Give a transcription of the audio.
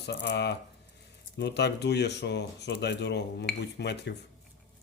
А ну так дує, що дай дорогу, мабуть, метрів.